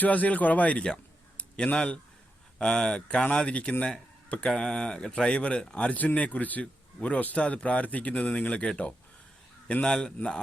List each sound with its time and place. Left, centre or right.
0.0 s speech: left
5.9 s speech: left; by 10.1 s centre